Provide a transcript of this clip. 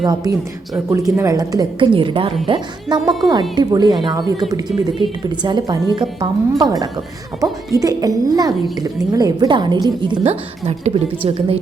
കാപ്പിയും കുളിക്കുന്ന വെള്ളത്തിലൊക്കെ ഞെരിടാറുണ്ട്. നമുക്കും അടിപൊളിയാണ്. ആവിയൊക്കെ പിടിക്കുമ്പോൾ ഇതൊക്കെ ഇട്ട് പിടിച്ചാൽ പനിയൊക്കെ പമ്പ കിടക്കും. അപ്പോൾ ഇത് എല്ലാ വീട്ടിലും നിങ്ങൾ എവിടെ ആണെങ്കിലും ഇതൊന്ന് നട്ടുപിടിപ്പിച്ച് വെക്കുന്ന.